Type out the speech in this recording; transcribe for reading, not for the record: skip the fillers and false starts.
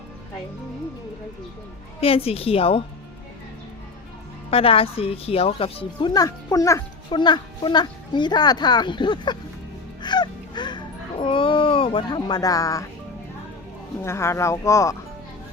ใครไม่รู้ใครสีส้ม พี่แอนสีเขียว ป้าดาสีเขียวกับสีพุ่นนะพุ่นนะพุ่นนะพุ่นนะมีท่าทาง โอ้บ่ธรรมดา นะคะ เราก็